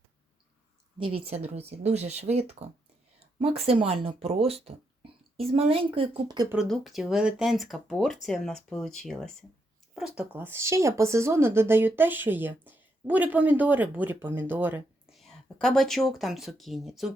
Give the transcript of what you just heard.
Дивіться, друзі, дуже швидко, максимально просто. Із маленької купки продуктів велетенська порція в нас вийшла. Просто клас. Ще я по сезону додаю те, що є. Бурі помідори, бурі помідори, кабачок там цукіні.